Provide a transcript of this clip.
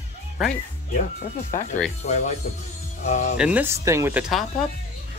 Right? Yeah. That's the factory. That's why I like them. And this thing with the top up,